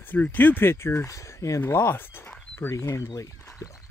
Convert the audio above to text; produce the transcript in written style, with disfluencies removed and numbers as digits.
Through two pitchers and lost pretty handily. So.